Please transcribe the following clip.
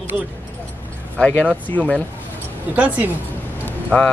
Good. I cannot see you, man. You can't see me.